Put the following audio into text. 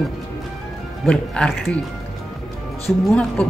Berarti semua.